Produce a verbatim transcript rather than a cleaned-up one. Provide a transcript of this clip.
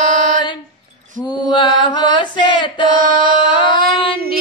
হুৱা সচেতন।